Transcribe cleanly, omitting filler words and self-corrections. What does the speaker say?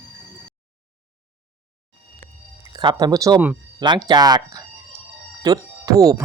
ครับท่านผู้ชมหลังจาก จุดธูป